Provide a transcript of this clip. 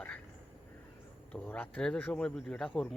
তো রাত্রে যে সময় ভিডিওটা করমু।